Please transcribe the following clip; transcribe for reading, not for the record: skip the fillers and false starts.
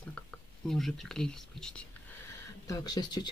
Как они уже приклеились почти. Так, сейчас чуть.